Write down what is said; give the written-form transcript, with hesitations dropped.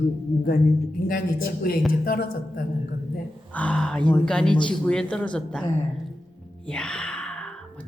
인간이 지구에 이제 떨어졌다는 건데. 아, 인간이 지구에 떨어졌다. 네. 이야.